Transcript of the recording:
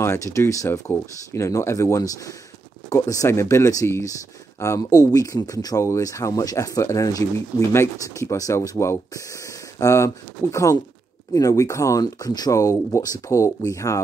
To do so, of course. You know, not everyone's got the same abilities. All we can control is how much effort and energy we make to keep ourselves well. We can't control what support we have.